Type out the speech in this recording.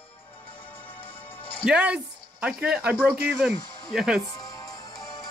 Yes! I can't, I broke even! Yes!